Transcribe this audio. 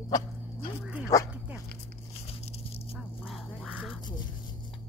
Get down, get down. Oh, wow, that is so cool.